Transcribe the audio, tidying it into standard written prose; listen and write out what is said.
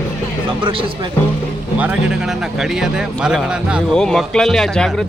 ಸಂರಕ್ಷಿಸಬೇಕು. ಮರಗಿಡಗಳನ್ನು ಕಡಿಯದೆ ಮರಗಳನ್ನು ನೀವು ಮಕ್ಕಳಲ್ಲಿ ಆ ಜಾಗೃತಿ.